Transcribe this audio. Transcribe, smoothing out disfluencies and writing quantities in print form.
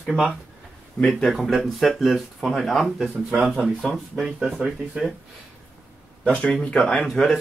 Gemacht mit der kompletten Setlist von heute Abend. Das sind 22 Songs, wenn ich das richtig sehe. Da stimme ich mich gerade ein und höre das.